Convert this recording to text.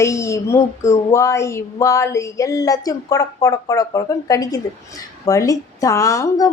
கை, மூக்கு, வாய், வால் எல்லாத்தையும் கொட கொட கொட கொடன்னு கடிக்குது. வலி தாங்க.